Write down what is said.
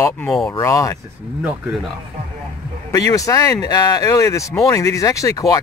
More, right. It's just not good enough. But you were saying earlier this morning that he's actually quite